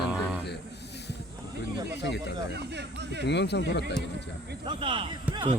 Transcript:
이제 그런 일이 생겼다. 그 동영상 돌았다 이거 진짜.